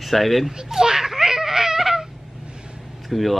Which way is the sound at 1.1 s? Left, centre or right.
Centre.